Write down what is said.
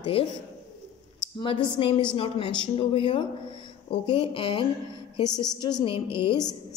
Dev. Mother's name is not mentioned over here. Okay, and his sister's name is